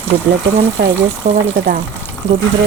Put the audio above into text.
గుడ్లు అయితే మనం ఫ్రై చేసుకోవాలి కదా. గుడ్లు ఫ్రై.